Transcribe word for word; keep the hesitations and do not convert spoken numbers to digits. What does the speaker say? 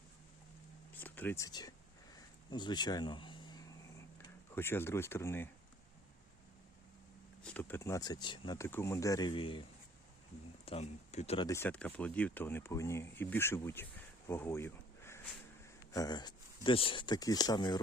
сто тридцять. Ну, звичайно. Хоча, з другої сторони, сто п'ятнадцять на такому дереві там півтора десятка плодів, то вони повинні і більше бути вагою. Десь такий самий.